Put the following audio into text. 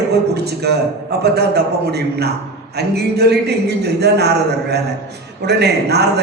போய் பிடிச்சிக்க, அப்போ தான் தப்ப முடியும்னா. அங்கேயும் சொல்லிட்டு இங்கேயும் சொல்லி, இதான் நாரதர் வேலை. உடனே நாரதர்.